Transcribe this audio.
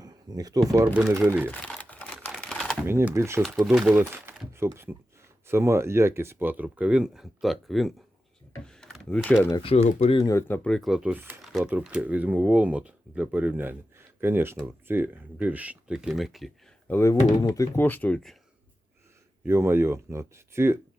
Ніхто фарбу не жаліє. Мені більше сподобалась, собственно, сама якість патрубка. Він, звичайно, якщо його порівнювати, наприклад, ось патрубки візьму Волмут для порівняння. Звісно, ці більш такі м'які. Але Волмути коштують, йо-майо, от, ці.